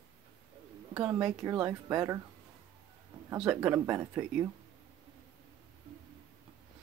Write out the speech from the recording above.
going to make your life better? How's that going to benefit you?